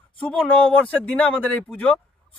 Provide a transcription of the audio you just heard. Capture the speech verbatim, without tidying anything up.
শুভ নববর্ষের দিনে আমাদের এই পুজো।